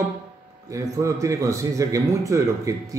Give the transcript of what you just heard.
En el fondo tiene conciencia que mucho de lo que